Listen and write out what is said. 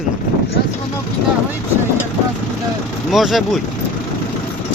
Зараз воно піде глибше і якраз буде. Може бути.